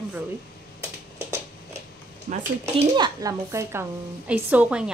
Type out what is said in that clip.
Rưỡi. Mã số 9 là một cây cần ISO khoan nhỏ.